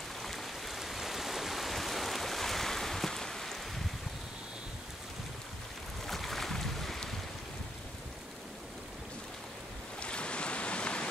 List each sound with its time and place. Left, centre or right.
0.2 s stream: centre
6.0 s boat: centre
9.9 s waves: left